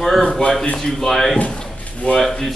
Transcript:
What did you like? What did